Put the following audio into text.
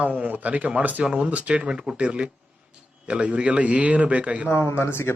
ನಾವು ತನಿಖೆ ಮಾಡಿಸ್ತೀವಿ ಅನ್ನೋ ಒಂದು ಸ್ಟೇಟ್ಮೆಂಟ್ ಕೊಟ್ಟಿರಲಿ. ಎಲ್ಲ ಇವರಿಗೆಲ್ಲ ಏನು ಬೇಕಾಗಿಲ್ಲ. ಒಂದು ಅನಿಸಿಕೆ.